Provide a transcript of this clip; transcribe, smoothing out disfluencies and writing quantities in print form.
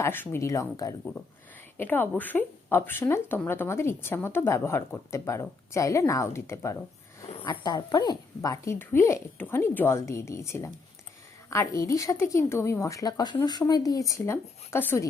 কাশ্মীরি লঙ্কার গুঁড়ো। এটা অবশ্যই অপশনাল, তোমরা তোমাদের ইচ্ছা মতো ব্যবহার করতে পারো, চাইলে নাও দিতে পারো। আর তারপরে বাটি ধুয়ে একটুখানি জল দিয়ে দিয়েছিলাম। আর এরই সাথে কিন্তু আমি মশলা কষানোর সময় দিয়েছিলাম কাসুরি।